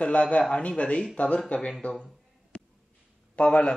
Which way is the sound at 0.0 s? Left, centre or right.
Left.